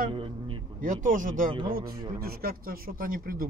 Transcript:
Я тоже, да. Ну вот, видишь, как-то что-то они придумали.